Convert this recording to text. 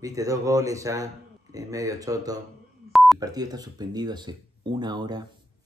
Viste, dos goles ya, es medio choto. El partido está suspendido hace una hora.